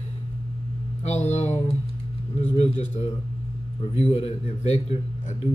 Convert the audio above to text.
All in all, this is really just a review of the Invector. I do